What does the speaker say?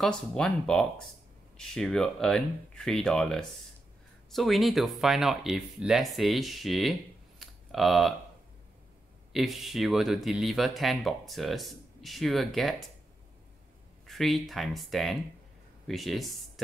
Because one box, she will earn $3. So we need to find out if, let's say, if she were to deliver 10 boxes, she will get 3 times 10, which is